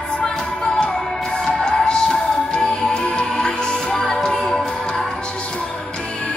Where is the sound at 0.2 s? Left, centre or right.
Left.